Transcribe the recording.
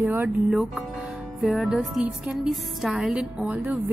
Layered look where the sleeves can be styled in all the